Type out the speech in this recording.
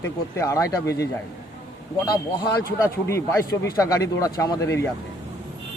করতে 2:30 বেজে যায়। গোটা বহাল ছোটাছুটি, 22-24টা গাড়ি দৌড়াচ্ছে আমাদের এরিয়াতে।